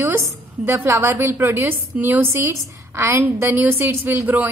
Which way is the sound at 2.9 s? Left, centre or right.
Right.